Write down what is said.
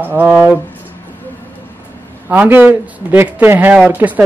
आगे देखते हैं और किस तरह।